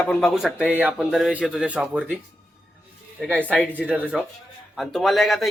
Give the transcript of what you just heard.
आपण बघू शकता, आपण दरवेळेस येतो त्या शॉपवरती. ते काय साई डिजिटल शॉप. आणि तुम्हाला एक आता.